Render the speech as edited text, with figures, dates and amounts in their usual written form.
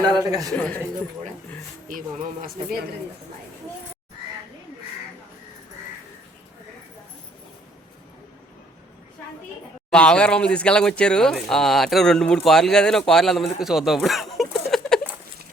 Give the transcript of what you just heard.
కూడా ఈ మామ. బావగారు మమ్మల్ని తీసుకెళ్ళకి వచ్చారు. అంటే 2-3 కార్లు కదా, ఒక కార్లు అంతమందికి చూద్దాం ఇప్పుడు.